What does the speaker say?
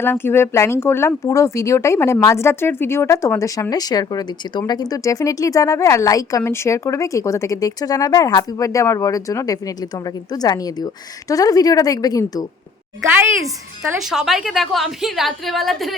কীভাবে প্ল্যানিং করলাম, পুরো ভিডিওটাই মানে মাঝরাত্রের ভিডিওটা তোমাদের সামনে শেয়ার করে দিচ্ছি। তোমরা কিন্তু ডেফিনেটলি জানাবে আর like comment share করবে, কে কোথা থেকে দেখছো জানাবে, আর হ্যাপি বার্থডে আমার বরের জন্য ডেফিনেটলি তোমরা কিন্তু জানিয়ে দিও। টোটাল ভিডিওটা দেখবে কিন্তু। গাইজ, তাহলে সবাইকে দেখো, আমি রাত্রেবেলাতে।